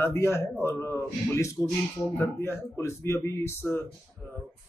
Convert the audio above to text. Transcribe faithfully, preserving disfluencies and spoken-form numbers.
दिया है और पुलिस को भी इन्फॉर्म कर दिया है। पुलिस भी अभी इस।